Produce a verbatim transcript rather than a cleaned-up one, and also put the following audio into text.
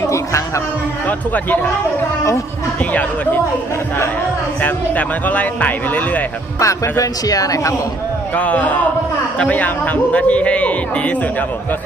กี่ครั้งครับ ก็ทุกอาทิตย์ครับ โอ้ วิ่งยาวทุกอาทิตย์ใช่ครับแต่แต่มันก็ไล่ไต่ไปเรื่อยๆครับ ฝากเพื่อนๆเชียร์หน่อยครับผม ก็จะพยายามทำหน้าที่ให้ดีที่สุดครับผมก็